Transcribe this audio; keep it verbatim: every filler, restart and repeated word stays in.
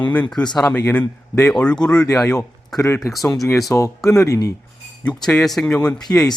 먹는 그 사람에게는 내 얼굴을 대하여 그를 백성 중에서 끊으리니 육체의 생명은 피에.